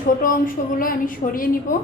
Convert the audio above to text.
ছোট অংশগুলো আমি সরিয়ে নিব।